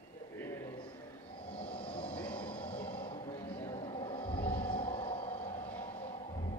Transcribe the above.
There it is. I'm writing down really small.